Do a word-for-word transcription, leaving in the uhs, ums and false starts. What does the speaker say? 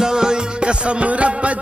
قسم رب۔